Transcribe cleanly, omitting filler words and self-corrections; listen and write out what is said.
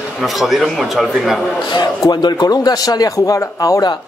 Nos jodieron mucho al final. Cuando el Colunga sale a jugar ahora.